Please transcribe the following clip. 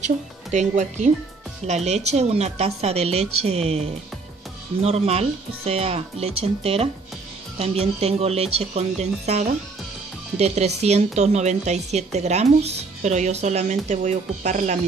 Tengo aquí la leche, una taza de leche normal, o sea, leche entera. También tengo leche condensada de 397 gramos, pero yo solamente voy a ocupar la mitad.